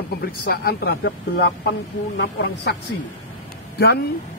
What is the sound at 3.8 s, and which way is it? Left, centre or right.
Speech, left.